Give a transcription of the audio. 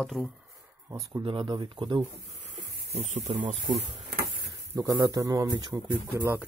4, mascul de la David Codău, un super mascul. Deocamdată nu am niciun cuib cu el.